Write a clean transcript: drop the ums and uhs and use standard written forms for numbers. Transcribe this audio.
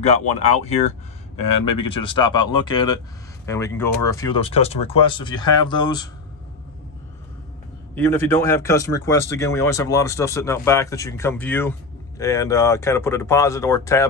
Got one out here and maybe get you to stop out and look at it, and we can go over a few of those custom requests if you have those. Even if you don't have custom requests, again, we always have a lot of stuff sitting out back that you can come view and kind of put a deposit or tab.